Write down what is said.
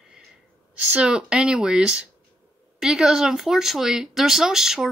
So, anyways, because unfortunately, there's no short